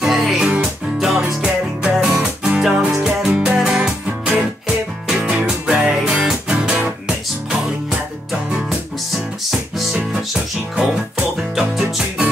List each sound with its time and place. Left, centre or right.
0.0 s music: centre
8.3 s music: centre